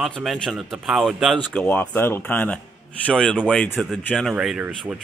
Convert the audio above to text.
Not to mention that the power does go off, that'll kind of show you the way to the generators, which